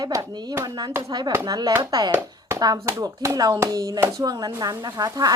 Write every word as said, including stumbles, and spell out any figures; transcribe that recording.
แบบนี้วันนั้นจะใช้แบบนั้นแล้วแต่ตามสะดวกที่เรามีในช่วงนั้นๆนะคะถ้า